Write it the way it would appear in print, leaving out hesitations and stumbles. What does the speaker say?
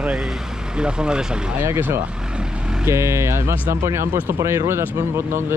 Y la zona de salida. Allá que se va. Que además han puesto por ahí ruedas por un montón de